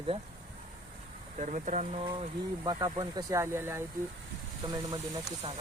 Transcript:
तर मित्रांनो, ही मका पण कशी आलेली आहे ती कमेंटमध्ये नक्की सांगा.